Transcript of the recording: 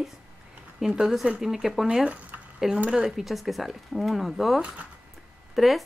Y entonces él tiene que poner el número de fichas que salen. 1, 2, 3.